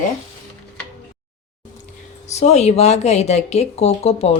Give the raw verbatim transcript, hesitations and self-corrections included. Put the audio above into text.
So ಇವಾಗ ಇದಕ್ಕೆ cocoa powder.